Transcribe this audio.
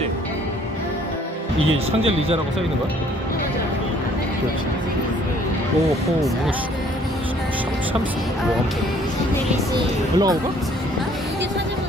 이게 샹젤리제라고 써있는 거야? 그렇지. 오호, 뭐 샴스 뭐 아무튼. 일로 가볼까?